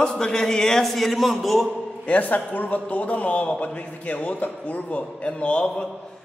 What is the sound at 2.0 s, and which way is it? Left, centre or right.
A man's voice, left.